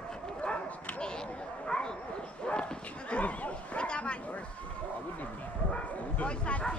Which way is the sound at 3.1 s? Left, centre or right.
Left.